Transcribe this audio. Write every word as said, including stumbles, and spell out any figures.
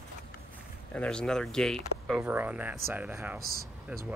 And there's another gate over on that side of the house as well.